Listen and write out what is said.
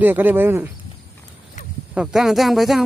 Dia kade bayuna. Sok tangan tangan bae tangan.